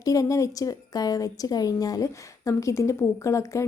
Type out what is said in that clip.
തന്നെ വെച്ച് കഴിഞ്ഞാൽ നമുക്കിതിന്റെ പൂക്കളൊക്കെ.